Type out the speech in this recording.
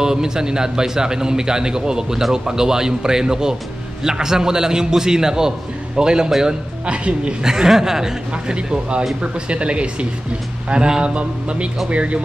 Minsan ina-advise sa akin ng mekaniko ko, wag ko na raw pagawa yung preno ko. Lakasan ko na lang yung busina ko. Okay lang ba yon? Ay, hindi. Actually po, yung purpose niya talaga is safety. Para ma-make aware yung